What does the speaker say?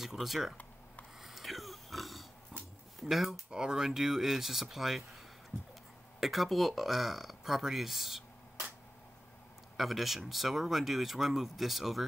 Equal to 0. Now, all we're going to do is just apply a couple properties of addition. So what we're going to do is we're going to move this over.